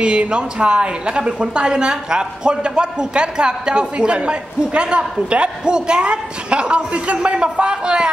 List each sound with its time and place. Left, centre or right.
0.0 s a woman's voice: centre